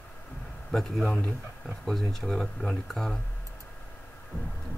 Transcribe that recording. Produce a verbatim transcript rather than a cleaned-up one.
Background, of course nichague background color.